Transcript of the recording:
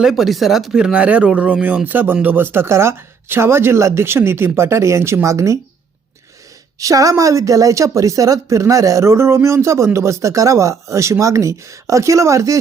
परिसरात फिरणाऱ्या रोड रोमिओंचा बंदोबस्त करा, छावा जिल्हाध्यक्ष नितीन पठारे यांची मागणी. शाळा महाविद्यालयाच्या परिसरात फिरणाऱ्या रोड रोमिओंचा बंदोबस्त करावा, अशी मागणी अखिल भारतीय.